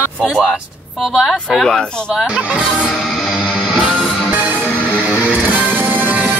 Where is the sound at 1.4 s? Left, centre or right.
Centre.